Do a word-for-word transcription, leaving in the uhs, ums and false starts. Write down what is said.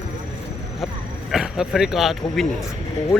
ครับ แอฟริกาทวินโอ้โห